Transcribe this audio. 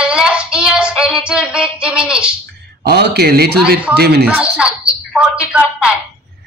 Left ears a little bit diminished. Okay, little bit diminished. 40%.